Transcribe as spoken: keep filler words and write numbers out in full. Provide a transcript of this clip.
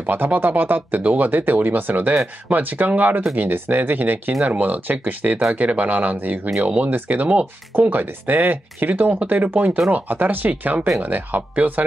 バタバタバタって動画出ておりますので、まあ時間がある時にですね、ぜひね、気になるものをチェックしていただければな、なんていうふうに思うんですけども、今回ですね、ヒルトンホテルポイントの新しいキャンペーンがね、発表され